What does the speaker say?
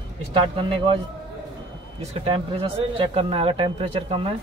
Start करने के बाद इसका टेम्परेचर चेक करना है, अगर टेम्परेचर कम है।